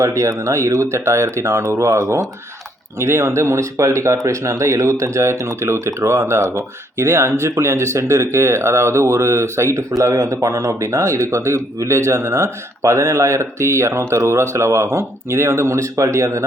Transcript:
இருந்ததுன்னா 28,400 ரூவா ஆகும். இதே வந்து முனிசிபாலிட்டி கார்பரேஷனாக இருந்தால் 75,178 ரூபா வந்து ஆகும். இதே 5.5 சென்ட் இருக்குது, அதாவது ஒரு சைட்டு ஃபுல்லாகவே வந்து பண்ணணும் அப்படின்னா இதுக்கு வந்து வில்லேஜாக இருந்ததுன்னா 17,260 ரூபா செலவாகும். இதே வந்து முனிசிபாலிட்டியாக இருந்ததுன்னா.